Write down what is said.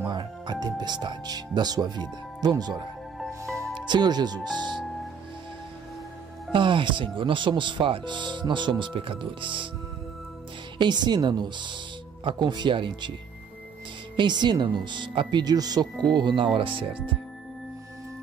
A tempestade da sua vida. Vamos orar. Senhor Jesus, ai, Senhor, nós somos falhos, nós somos pecadores. Ensina-nos a confiar em Ti. Ensina-nos a pedir socorro na hora certa.